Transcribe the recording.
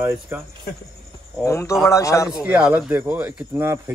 इसका। और होम तो बड़ा शार्प हो आज इसकी हालत देखो कितना।